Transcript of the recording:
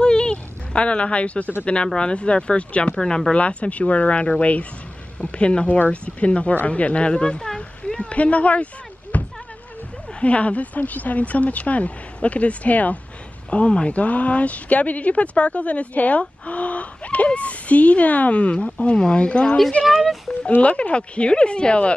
I don't know how you're supposed to put the number on. This is our first jumper number. Last time she wore it around her waist. And pin the horse. You pin the horse. I'm getting out of the... Pin the horse. Yeah, this time she's having so much fun. Look at his tail. Oh my gosh. Gabby, did you put sparkles in his tail? I can see them. Oh my gosh. He's going to have his... And look at how cute his tail looks.